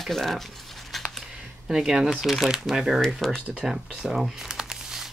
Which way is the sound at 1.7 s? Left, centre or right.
Centre.